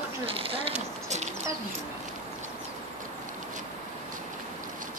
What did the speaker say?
Rail service to Edinburgh.